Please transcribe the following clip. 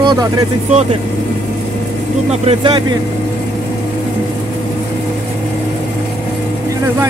Рода 30 сотих. Тут на прицепі. Я не знаю.